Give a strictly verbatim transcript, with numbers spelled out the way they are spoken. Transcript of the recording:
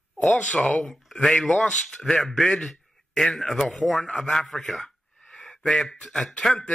Also, they lost their bid in the Horn of Africa. They attempted.